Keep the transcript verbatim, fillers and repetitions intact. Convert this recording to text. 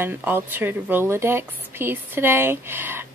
Altered Rolodex piece today.